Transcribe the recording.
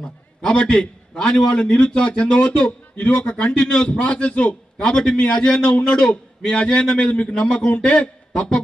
కాబట్టి రాని వాళ్ళు నిరుత్సాహ చెందవద్దు. ఇది ఒక కంటిన్యూస్ ప్రాసెస్. కాబట్టి మీ అజయన్న ఉన్నాడు, మీ అజయన్న మీద మీకు నమ్మకం ఉంటే తప్పకుండా.